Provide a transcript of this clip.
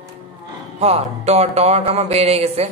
হ্যাঁ, ডর্ক আমার বেড়ে গেছে।